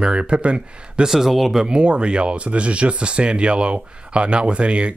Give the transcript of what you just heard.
Merry Pippin. This is a little bit more of a yellow. So this is just the sand yellow, not with any